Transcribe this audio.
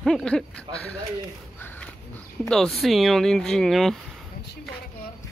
Docinho, lindinho. Vamos embora agora.